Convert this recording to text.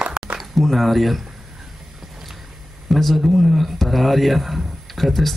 Un'aria. Mezzaluna par aria, ca te.